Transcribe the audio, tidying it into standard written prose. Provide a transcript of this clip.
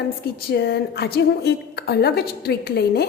Kitchen. આજે હું એક અલગ જ ટ્રીક લઈને